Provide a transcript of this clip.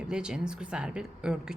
Yapabileceğiniz güzel bir örgü.